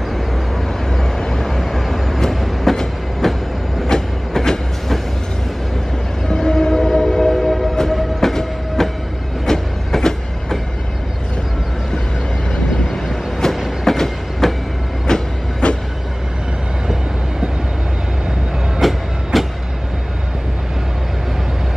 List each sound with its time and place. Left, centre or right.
0.8 s vehicle: centre
2.7 s train: centre
6.2 s train: left
12.9 s vehicle: centre
13.8 s train: centre
15.1 s train: left
15.6 s vehicle: left
18.8 s train: centre